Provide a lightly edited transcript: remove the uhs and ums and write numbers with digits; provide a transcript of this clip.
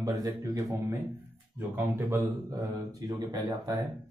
Adjective के form में जो काउंटेबल चीजों के पहले आता है।